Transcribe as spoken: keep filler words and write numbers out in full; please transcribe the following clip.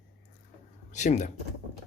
Şimdi.